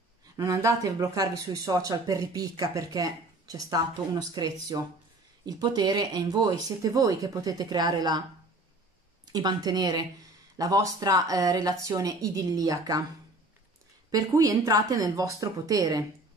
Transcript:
Non andate a bloccarvi sui social per ripicca perché c'è stato uno screzio. Il potere è in voi, siete voi che potete creare e mantenere la vostra relazione idilliaca. Per cui entrate nel vostro potere.